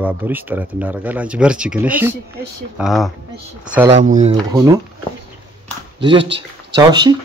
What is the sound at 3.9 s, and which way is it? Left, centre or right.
Speech, right.